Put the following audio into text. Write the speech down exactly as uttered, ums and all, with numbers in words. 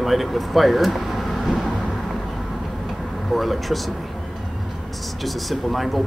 Light it with fire or electricity. It's just a simple nine volt.